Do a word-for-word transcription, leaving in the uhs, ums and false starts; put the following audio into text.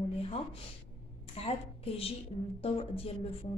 ليها. عاد كيجي الدور ديال le fond.